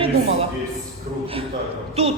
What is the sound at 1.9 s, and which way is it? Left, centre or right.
Speech, centre.